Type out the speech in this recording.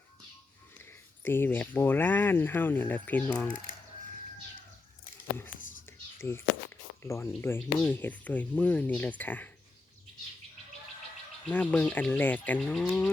ตีแบบโบราณเฮานี่แหละพี่น้อง ตี หล่อนด้วยมือเฮ็ดด้วยมือนี่แหละค่ะ มาเบิ่งอันแรกกันเนาะ